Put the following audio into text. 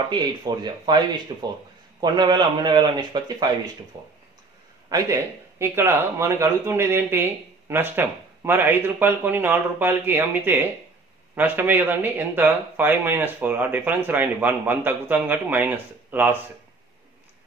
8 4 5:4. కొన్న వేల అమ్మిన వేల నిష్పత్తి 5:4. అయితే ఇక్కడ మనకు అడుగుతుండేది ఏంటి? నష్టం. మరి 5 రూపాయలు కొని 4 రూపాయలకి అమ్మితే నష్టమే కదండి. ఎంత? 5 - 4, ఆ డిఫరెన్స్ రాయండి. 1 తగ్గుతుంది కాబట్టి మైనస్ లాస్.